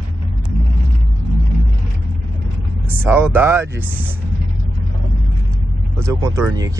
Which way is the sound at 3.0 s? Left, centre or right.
Centre.